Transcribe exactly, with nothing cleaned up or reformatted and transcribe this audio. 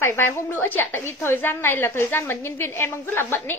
Phải vài hôm nữa chị ạ, tại vì thời gian này là thời gian mà nhân viên em đang rất là bận ấy.